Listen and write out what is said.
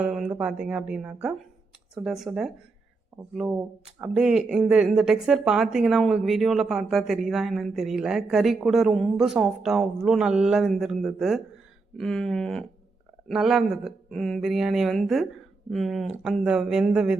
அது வந்து பார்த்திங்க அப்படின்னாக்கா சுட சுட அவ்வளோ அப்படியே இந்த டெக்ஸ்சர் பார்த்தீங்கன்னா உங்களுக்கு வீடியோவில் பார்த்தா தெரியுதா என்னன்னு தெரியல. கறி கூட ரொம்ப சாஃப்டாக அவ்வளோ நல்லா வெந்திருந்தது. நல்லா இருந்தது பிரியாணி வந்து. அந்த வெந்த.